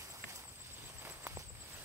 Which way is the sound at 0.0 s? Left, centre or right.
Right.